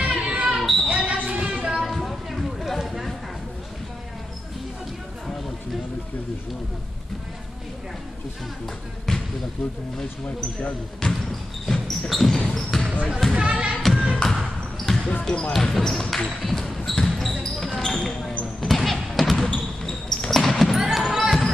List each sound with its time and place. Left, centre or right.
0.1 s basketball bounce: centre
0.6 s basketball bounce: centre
1.2 s a sound: centre
10.6 s speech: centre
11.6 s basketball bounce: centre
13.0 s speech: centre
13.5 s music: centre
13.8 s music: centre
14.3 s basketball bounce: centre
15.9 s speech: centre
16.4 s basketball bounce: centre